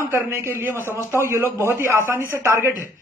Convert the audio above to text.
करने के लिए मैं समझता हूँ ये लोग बहुत ही आसानी से टारगेट है।